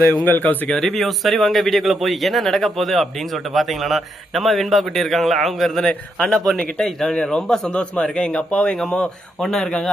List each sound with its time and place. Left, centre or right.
0.3 s a man's voice: left
0.7 s a man's voice: centre; by 8.8 s left
9.4 s speech: centre